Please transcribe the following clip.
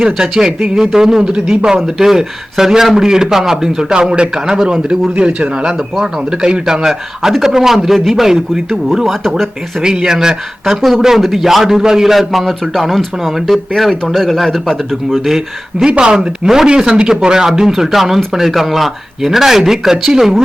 சர்ச்சையாயிடுத்து. இதை தொடர்ந்து வந்துட்டு தீபா வந்துட்டு சரியான முடிவு எடுப்பாங்க அப்படின்னு சொல்லிட்டு அவங்களுடைய கணவர் வந்துட்டு உறுதியளிச்சதுனால அந்த போராட்டம் வந்துட்டு கைவிட்டாங்க. அதுக்கப்புறமா வந்துட்டு தீபா இது குறித்து ஒரு வார்த்தை கூட பேசவே இல்லையாங்க. தற்போது கூட வந்துட்டு யார் நிர்வாகிகளா இருப்பாங்கன்னு சொல்லிட்டு அனௌன்ஸ் பண்ணுவாங்கன்ட்டு பேரவை தொண்டர்கள்லாம் எதிர்பார்த்துட்டு இருக்கும்பொழுது தீபா வந்துட்டு மோடியை சந்திக்க போறேன் அப்படின்னு சொல்லிட்டு அனௌன்ஸ் பண்ணிருக்காங்களாம். என்னடா இது, கட்சியில இவ்வளவு